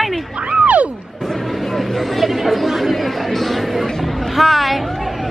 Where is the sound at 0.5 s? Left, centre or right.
Right.